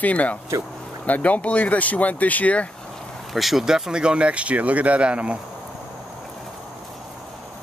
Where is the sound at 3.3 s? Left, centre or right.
Centre.